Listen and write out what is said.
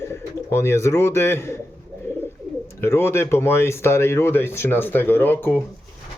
On jest rudy. Rudy po mojej starej rudej z 13 roku.